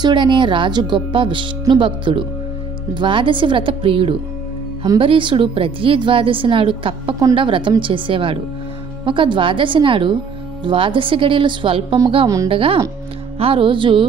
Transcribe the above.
అంబరీషుడనే రాజు గొప్ప విష్ణు భక్తుడు, ద్వాదశి వ్రత ప్రియుడు. అంబరీషుడు ప్రతి ద్వాదశి నాడు తప్పకుండా వ్రతం చేసేవాడు. ఒక ద్వాదశి నాడు ద్వాదశి గడియలు స్వల్పముగా ఉండగా ఆ రోజు